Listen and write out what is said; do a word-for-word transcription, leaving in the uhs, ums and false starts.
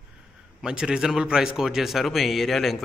మంచి reasonable price coat చేశారు. మీ ఏరియాలో ఎంక్వైరీ.